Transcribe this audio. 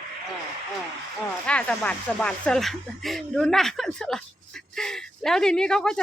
เออเออเออถ้าสะบัดสะบัดสลัด ดูหน้าสลัด แล้วทีนี้เขาก็จะ